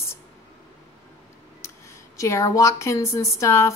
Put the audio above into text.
J.R. Watkins and stuff.